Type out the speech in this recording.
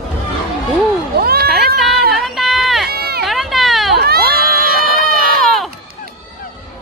오! 잘했어! 잘한다! 잘한다! 오!